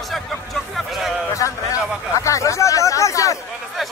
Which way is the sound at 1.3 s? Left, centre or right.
Left.